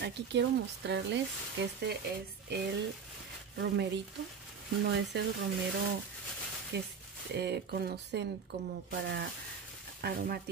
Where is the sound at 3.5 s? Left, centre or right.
Right.